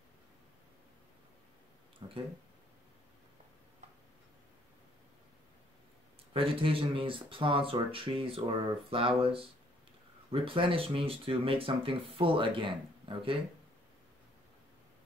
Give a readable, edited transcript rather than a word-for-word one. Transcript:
Okay? Vegetation means plants or trees or flowers. Replenish means to make something full again. Okay?